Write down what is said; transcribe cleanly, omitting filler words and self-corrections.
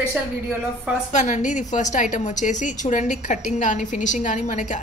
Special వీడియోలో first one అండి. ఇది ఫస్ట్ ఐటమ్ వచ్చేసి చూడండి, కటింగ్ కానీ ఫినిషింగ్ కానీ మనకి.